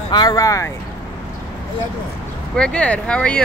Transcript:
All right. How y'all doing? We're good. How are you?